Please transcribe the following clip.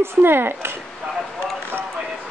Snack.